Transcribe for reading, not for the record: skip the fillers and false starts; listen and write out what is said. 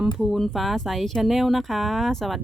ำพูนฟ้าใส Channel นะคะ สวัส